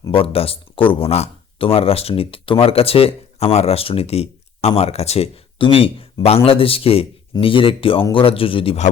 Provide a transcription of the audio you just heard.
বরদাস্ত করব না। তোমার রাষ্ট্রনীতি তোমার কাছে, আমার রাষ্ট্রনীতি আমার কাছে। তুমি বাংলাদেশকে নিজের একটি অঙ্গরাজ্য যদি ভাবো।